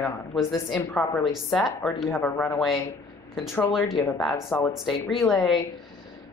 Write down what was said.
On? Was this improperly set, or do you have a runaway controller? Do you have a bad solid state relay?